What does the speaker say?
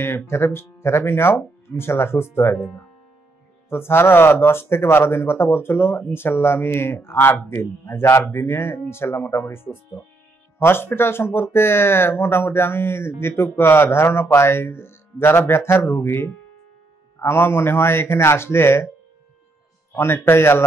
Therapy নাও, ইনশাল্লাহ সুস্থ হয়ে যাবে। তো স্যার 10 থেকে 12 দিন কথা বলছিল, ইনশাল্লাহ আমি 8 দিন, আজ 8 দিনে ইনশাল্লাহ মোটামুটি সুস্থ। হসপিটাল সম্পর্কে মোটামুটি আমি যেটুক ধারণা পাই, যারা ব্যথার রোগী, আমার মনে হয় এখানে আসলে অনেকটাই আল্লাহ।